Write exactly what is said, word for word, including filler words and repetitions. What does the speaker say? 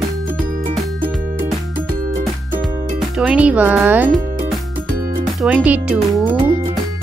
twenty-one, twenty-two.